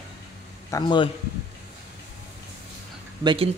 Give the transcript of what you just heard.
80. B94.